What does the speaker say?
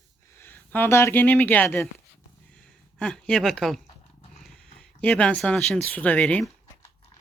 Hadar gene mi geldin? Heh, ye bakalım. Ye, ben sana şimdi su da vereyim.